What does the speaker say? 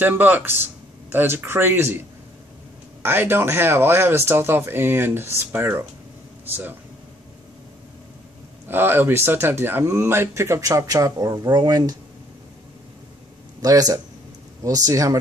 $10. That is crazy. I don't have, all I have is Stealth Elf and Spyro. So, it'll be so tempting. I might pick up Chop Chop or Whirlwind. Like I said, we'll see how much.